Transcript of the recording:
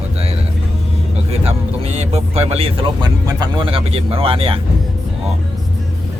เข้าใจแล้วก็คือทำตรงนี้ปุ๊บค่อยมารีด slope เหมือนฝั่งนู้นนะครับไปกินเหมือนเมื่อวานเนี่ยอ๋อ